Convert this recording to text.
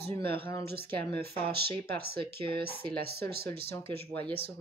Dû me rendre jusqu'à me fâcher parce que c'est la seule solution que je voyais sur